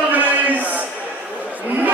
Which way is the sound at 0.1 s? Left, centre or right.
Right.